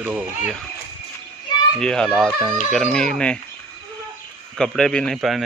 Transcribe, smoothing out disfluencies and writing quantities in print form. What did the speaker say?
शुरू हो गया। ये हालात हैं जी, गर्मी ने कपड़े भी नहीं पहने।